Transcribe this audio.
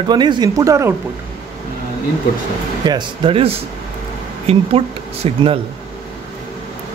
That one is input or output? Input, sir. Yes, that is input signal.